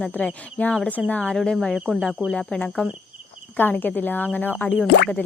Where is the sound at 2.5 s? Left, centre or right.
Left.